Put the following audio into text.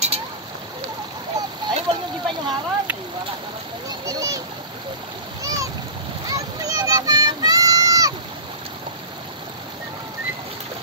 Ay, huwag niyo gipa yung harang. Ay, wala naman kayo. Ayo.